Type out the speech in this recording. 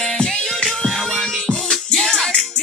Can you do it? Now I mean, yeah.